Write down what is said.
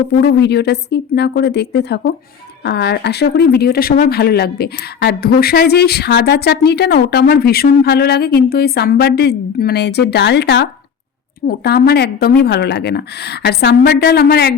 পুরো ভিডিওটা স্কিপ না করে দেখতে থাকো, আর আশা করি ভিডিওটা সবার ভালো লাগবে। আর ধোসায় যে সাদা চাটনিটা না, ওটা আমার ভীষণ ভালো লাগে, কিন্তু এই সাম্বার মানে যে ডালটা, ওটা আমার একদমই ভালো লাগে না। আর সাম্বার ডাল আমার।